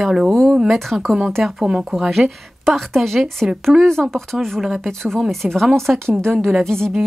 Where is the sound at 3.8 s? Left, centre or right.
Centre.